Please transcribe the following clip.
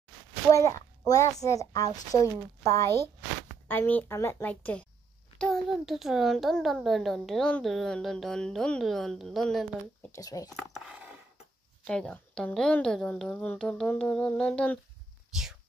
When I said I'll show you bye, I mean I meant like this. Wait, just wait. There you go. Dun dun dun dun dun dun dun dun dun dun dun.